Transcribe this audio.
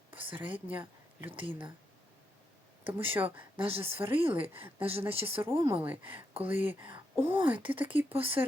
Посередня людина. Тому що нас же сварили, нас же наче соромили, коли "Ой, ти такий посередній".